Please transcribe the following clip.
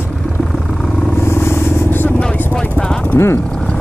It's a nice bike, that.